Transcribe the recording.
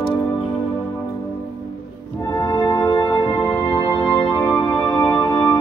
(no speech)